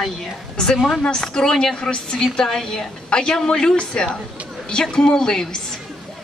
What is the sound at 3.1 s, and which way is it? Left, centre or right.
A man's voice, left.